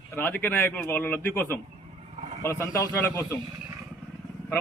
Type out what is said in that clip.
రాజకీయ నాయకులు వాళ్ళ లబ్ధి కోసం, వాళ్ళ సొంత అవసరాల కోసం.